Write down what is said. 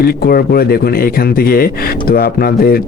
click করার পরে দেখুন এখান থেকে তো আপনাদের